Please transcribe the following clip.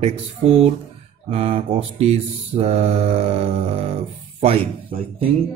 X4, cost is 5, I think.